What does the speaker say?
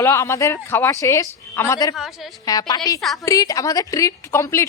হলো আমাদের খাওয়া শেষ, আমাদের খাওয়া শেষ। হ্যাঁ, পার্টি ট্রিট, আমাদের ট্রিট কমপ্লিট।